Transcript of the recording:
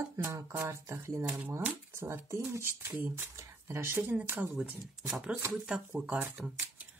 На картах Ленорман «Золотые мечты» на расширенной колоде. Вопрос будет такой картам.